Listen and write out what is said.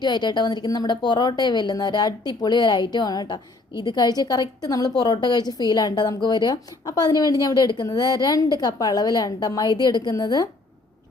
ആയിട്ടാണ് വന്നിരിക്കുന്നത്. നമ്മുടെ പൊറോട്ടയെ വെല്ലുന്ന ഒരു അടിപൊളി ഒരു ഐറ്റമാണ് കേട്ടോ. ഇത് കഴിച്ച് കറക്റ്റ് നമ്മൾ പൊറോട്ട കഴിച്ച് ഫീലാണ് കേട്ടോ നമുക്ക് വരിക. അപ്പോൾ അതിന് വേണ്ടി ഞാൻ ഇവിടെ എടുക്കുന്നത് 2 കപ്പ് അളവിലാണ് കേട്ടോ മൈദ എടുക്കുന്നത്.